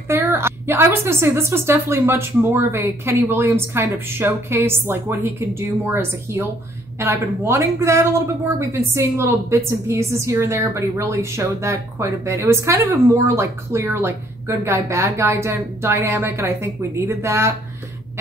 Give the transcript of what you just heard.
There. Yeah, I was going to say this was definitely much more of a Kenny Williams kind of showcase, like what he can do more as a heel. And I've been wanting that a little bit more. We've been seeing little bits and pieces here and there, but he really showed that quite a bit. It was kind of a more like clear, like good guy, bad guy dynamic, and I think we needed that.